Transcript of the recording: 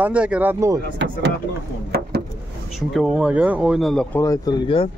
Qanday aka, родной? Краска si родной полный. Шумка bo'lmagan, oynalar qoraytirilgan.